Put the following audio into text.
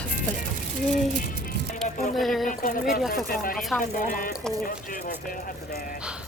샀어요. 예. 오늘 공휴일이라서 그런가 사람 너무 많고.